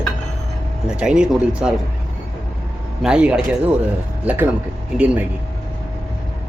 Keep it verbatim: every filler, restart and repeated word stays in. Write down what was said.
அந்த Chinese noodles தான் இருக்கும். மேகி கிடைக்கிறது ஒரு லக்கு நமக்கு, இந்தியன் மேகி.